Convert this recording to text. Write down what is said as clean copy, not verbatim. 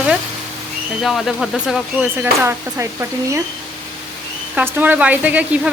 এই যে আমাদের ভদ্রসা কাকু এসে গেছে আর একটা সাইড পার্টি নিয়ে। কাস্টমারের বাড়িতে গিয়ে কীভাবে।